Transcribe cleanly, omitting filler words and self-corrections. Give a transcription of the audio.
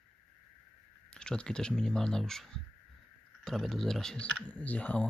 Szczotki też minimalna już prawie do zera się zjechała.